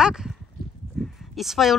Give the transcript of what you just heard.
Tak? I swoją.